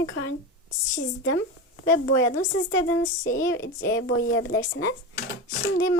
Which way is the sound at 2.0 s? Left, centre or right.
Left.